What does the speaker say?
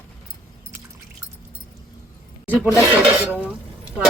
இஞ்சி பூண்டை சேர்த்துக்கிறோம்.